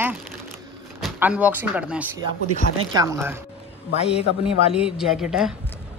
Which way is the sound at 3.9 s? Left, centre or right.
Left.